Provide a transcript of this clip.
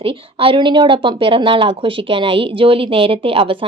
അരുണിനോടൊപ്പം പിറന്നാൾ ആഘോഷിക്കാനായി ജോലി നേരത്തെ.